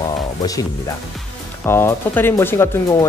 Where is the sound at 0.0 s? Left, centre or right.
Centre.